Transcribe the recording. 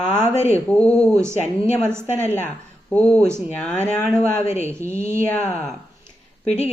വാവര് ഹോഷ് അന്യമതസ്ഥനല്ല, ഹോഷ് ഞാനാണ് വാവര്. ഹീയ. പിടി.